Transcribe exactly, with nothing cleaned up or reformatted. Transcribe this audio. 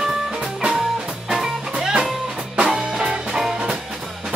(no speech)